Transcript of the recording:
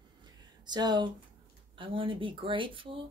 So I want to be grateful.